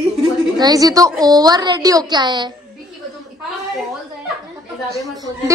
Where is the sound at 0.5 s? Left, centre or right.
Centre.